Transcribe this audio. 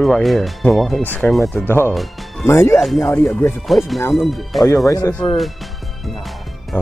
We right here. Why you scream at the dog? Man, you asking me all these aggressive questions, man. Are you a racist? Jennifer, nah.